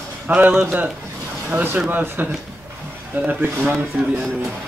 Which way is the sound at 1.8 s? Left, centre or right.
Right.